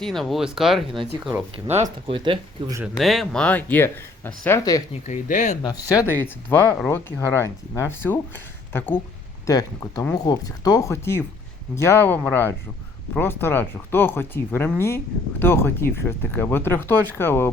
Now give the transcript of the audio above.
Постійно були скарги на ці коробки. В нас такої техніки вже немає. А вся техніка йде, на все дається 2 роки гарантії. На всю таку техніку. Тому, хлопці, хто хотів, я вам раджу. Просто раджу. Хто хотів ремні, хто хотів щось таке, або трьохточка, або